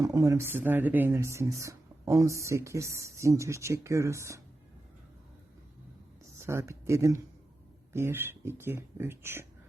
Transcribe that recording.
Umarım sizler de beğenirsiniz. 18 zincir çekiyoruz. Sabitledim. 1, 2, 3.